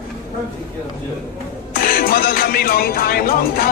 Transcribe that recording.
Mother love me long time, long time.